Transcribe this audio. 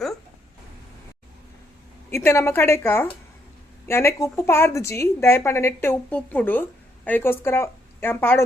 ಇತ್ತೆ ನಮ್ಮ ಕಡೆಕ ಯಾನೆಕ್ ಉಪ್ಪು ಪಾರ್ದುಜಿ, ದಯಪಂಡ ನೆಟ್ಟೆ ಉಪ್ಪು ಉಪ್ಪುಡು, ಅದಕ್ಕೋಸ್ಕರ ಯಾನ್ ಪಾಡೋ.